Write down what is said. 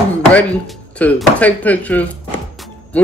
We ready to take pictures.